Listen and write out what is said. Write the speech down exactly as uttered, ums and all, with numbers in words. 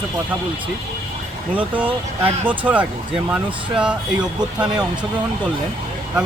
কথা বলছি। মূলত এক বছর আগে যে মানুষরা এই অভ্যুত্থানে অংশগ্রহণ করলেন।